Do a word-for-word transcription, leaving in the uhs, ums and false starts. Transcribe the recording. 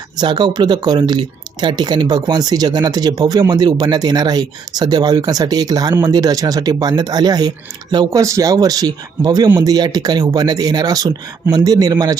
जागा उपलब्ध करून दिली. त्या ठिकाणी भगवान श्री जगन्नाथाचे भव्य मंदिर उभारण्यात येणार आहे. सध्या भाविकांसाठी एक लहान मंदिर दर्शनासाठी बांधण्यात आले आहे. लवकरच यावर्षी भव्य मंदिर या ठिकाणी उभारण्यात येणार असून मंदिर निर्माणाचे.